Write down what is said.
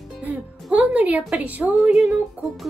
ほんのりやっぱり醤油のコク。